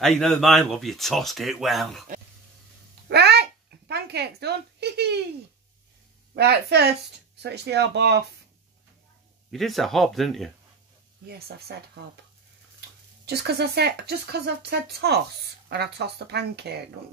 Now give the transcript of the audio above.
Hey, never mind, love, you tossed it well. Right, pancake's done. Hee hee. Right, first, switch the hob off. You did say hob, didn't you? Yes, I said hob. Just because I've said toss and I tossed the pancake, don't